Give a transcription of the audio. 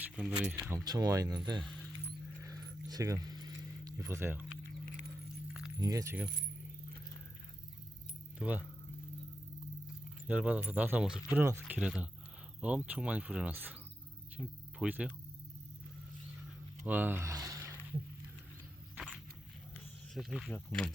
식군들이 엄청 와 있는데 지금 이 보세요. 이게 지금 누가 열받아서 나사못을 뿌려놨어. 길에다 엄청 많이 뿌려놨어. 지금 보이세요? 와, 쓰레기 같은 놈.